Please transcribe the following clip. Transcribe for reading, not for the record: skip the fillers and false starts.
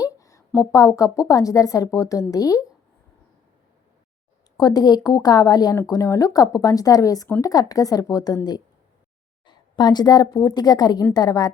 ముప్పావు కప్పు పంచదార సరిపోతుంది. కొద్దిగా ఎక్కువ కావాలి అనుకునే వాళ్ళు కప్పు పంచదార వేసుకుంటే కరెక్ట్గా సరిపోతుంది. పంచదార పూర్తిగా కరిగిన తర్వాత.